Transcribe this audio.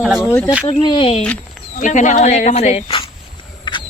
ওইটা তোর মেয়ে। এখানে অনেক আমাদের।